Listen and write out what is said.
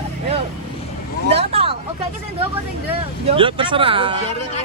Yo. Ndak tau. Oke, iki sing duwe apa sing duwe? Ya terserah.